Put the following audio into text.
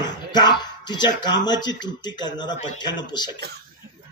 का? तिच्या कामाची तृप्ती करणारा पठ्ठ्या नपुसक.